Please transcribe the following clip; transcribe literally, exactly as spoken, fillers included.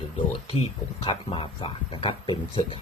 โดดๆที่ผมคัดมาฝากนะครับ เป็นศึก